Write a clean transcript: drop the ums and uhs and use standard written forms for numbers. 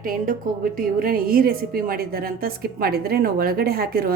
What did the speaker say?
ಎಂಡಕ್ಕೆ ಹೋಗ್ಬಿಟ್ಟು ಇವರೇ ಈ ರೆಸಿಪಿ ಮಾಡಿದ್ದಾರೆ ಅಂತ ಸ್ಕಿಪ್ ಮಾಡಿದರೆ ನಾವು ಒಳಗಡೆ ಹಾಕಿರುವ.